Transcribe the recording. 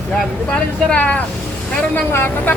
Yan, di ba rin sir, meron ng tatak.